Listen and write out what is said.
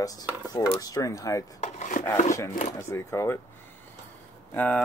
For string height action, as they call it.